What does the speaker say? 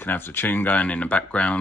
Can have the tune going in the background.